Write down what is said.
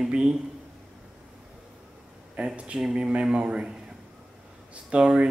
GB, 8 GB memory. Storage.